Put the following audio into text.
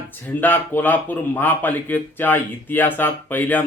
झेंडा कोल्हापूर महापालिकेच्या इतिहासात पहिल्यांदा.